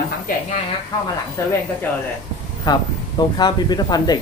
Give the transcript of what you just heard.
สังเกตง่ายฮะเข้ามาหลังเซเว่นก็เจอเลย ครับ ตรงข้ามพิพิธภัณฑ์เด็ก